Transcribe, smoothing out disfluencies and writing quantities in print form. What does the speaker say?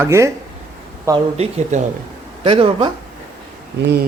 আগে পাউরুটি খেতে হবে, তাই তো বাবা?